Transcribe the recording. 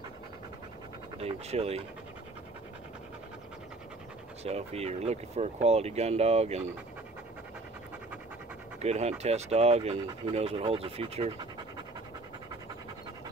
Named Chili. So if you're looking for a quality gun dog and good hunt test dog, and who knows what holds the future,